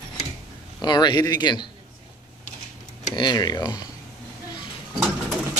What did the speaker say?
All right, hit it again. There we go.